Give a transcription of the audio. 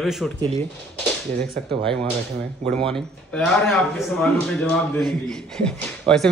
Shoot के लिए ये देख सकते हो भाई वहाँ बैठे हुए हैं। Good morning. तैयार है आपके सवालों के जवाब देने के लिए। वैसे।